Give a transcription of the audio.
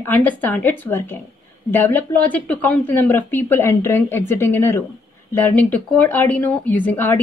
Understand its working. Develop logic to count the number of people entering, exiting in a room. Learning to code Arduino using